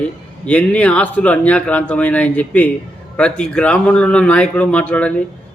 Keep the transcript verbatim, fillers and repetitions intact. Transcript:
ఎన్ని ఆస్తులు అన్యాక్రాంతమైనాయని చెప్పి ప్రతి గ్రామంలో ఉన్న నాయకుడు మాట్లాడాలి.